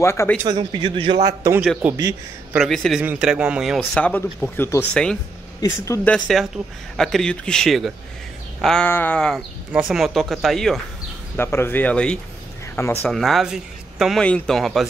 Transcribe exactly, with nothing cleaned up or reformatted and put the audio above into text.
Eu acabei de fazer um pedido de latão de Ecobee para ver se eles me entregam amanhã ou sábado, porque eu tô sem. E se tudo der certo, acredito que chega. A nossa motoca tá aí, ó. Dá pra ver ela aí. A nossa nave. Tamo aí então, rapaziada.